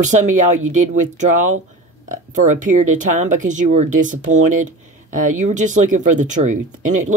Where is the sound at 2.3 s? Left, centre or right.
Right.